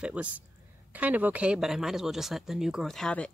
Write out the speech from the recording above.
It was kind of okay, but I might as well just let the new growth have it.